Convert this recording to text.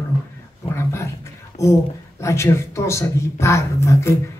Bonaparte, o la Certosa di Parma, che